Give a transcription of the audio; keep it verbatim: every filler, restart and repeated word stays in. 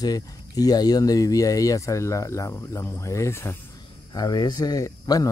Y ahí donde vivía ella sale la, la, la mujer esa. A veces, bueno.